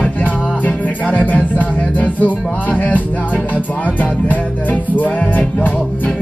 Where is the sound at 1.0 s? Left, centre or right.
Left.